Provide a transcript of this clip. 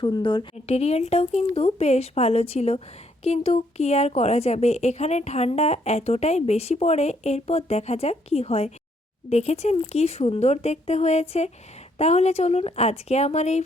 সুন্দর। ম্যাটেরিয়ালটাও কিন্তু বেশ ভালো ছিল, কিন্তু কি আর করা যাবে, এখানে ঠান্ডা এতটাই বেশি পড়ে। এরপর দেখা যাক কি হয়। দেখেছেন কি সুন্দর দেখতে হয়েছে। তাহলে চলুন আজকে আমার এই